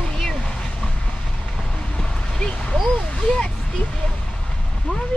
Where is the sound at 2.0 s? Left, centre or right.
Centre.